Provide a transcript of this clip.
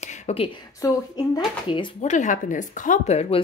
Okay, so in that case, what will happen is copper will